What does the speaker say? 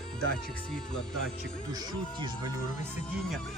Датчик світла, датчик дощу, ті ж велюрові сидіння.